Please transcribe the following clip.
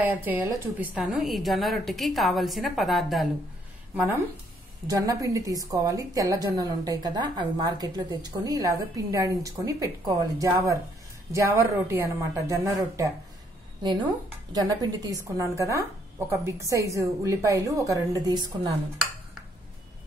తయారు చేయాలో చూపిస్తాను. ఈ జొన్న రొట్టెకి కావలసిన పదార్థాలు: మనం జొన్న పిండి తీసుకోవాలి. తెల్ల జొన్నలు ఉంటాయి కదా, అవి మార్కెట్లో తెచ్చుకొని ఇలాగ పిండి ఆడించుకొని పెట్టుకోవాలి. జావర్ రోటీ అనమాట, జొన్న రొట్టె. నేను జొన్న పిండి తీసుకున్నాను కదా, ఒక బిగ్ సైజు ఉల్లిపాయలు ఒక 2 తీసుకున్నాను.